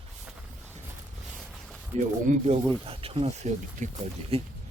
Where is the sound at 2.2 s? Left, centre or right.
Right.